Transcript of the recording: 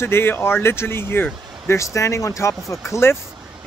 They are literally here. They're standing on top of a cliff.